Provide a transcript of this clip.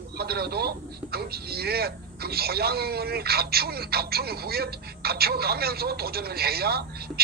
하더라도 거기에 그 소양을 갖춘 후에 갖춰가면서 도전을 해야.